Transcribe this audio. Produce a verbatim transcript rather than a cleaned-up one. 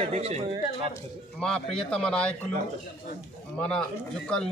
మా ప్రియతమ నాయకులు మన జుక్కల్.